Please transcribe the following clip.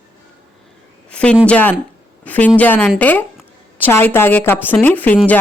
ఫింజాన్. ఫింజాన్ అంటే చాయ్ తాగే కప్స్ని ఫింజాన్.